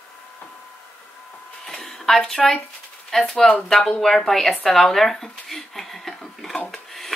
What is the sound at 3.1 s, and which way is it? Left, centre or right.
A woman's voice, centre.